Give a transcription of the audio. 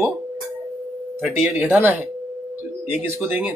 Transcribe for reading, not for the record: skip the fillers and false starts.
38 घटाना है, तो ये किसको देंगे?